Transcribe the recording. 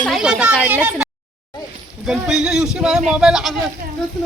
Photo काढलेच. गणपतीच्या दिवशी माझा मोबाईल.